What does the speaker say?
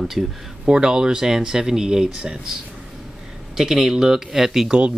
To $4.78. Taking a look at the gold